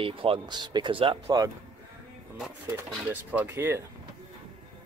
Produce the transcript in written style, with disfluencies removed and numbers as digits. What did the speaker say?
Plugs, because that plug will not fit in this plug here.